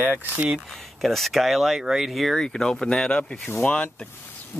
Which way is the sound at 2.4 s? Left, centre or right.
Centre.